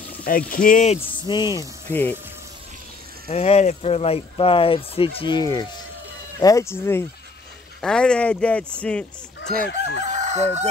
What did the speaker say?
A kid's sand pit. I had it for like 5-6 years. Actually, I've had that since Texas. So it's